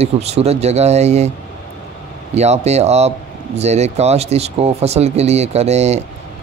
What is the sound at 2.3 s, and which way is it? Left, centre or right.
Speech, right.